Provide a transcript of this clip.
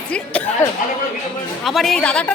আবার এই দাদাটা।